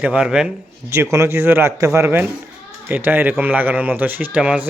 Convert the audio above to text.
পারবেন, যে কোনো কিছু রাখতে পারবেন। এটা এরকম লাগানোর মতো সিস্টেম আছে।